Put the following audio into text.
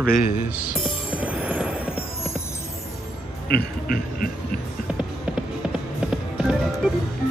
Service.